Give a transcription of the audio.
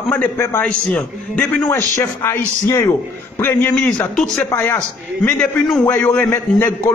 Mande pèp ayisyen, depi nou wè chèf ayisyen yo, premye minis la, tout se payas, men depi nou wè yo remèt nèg.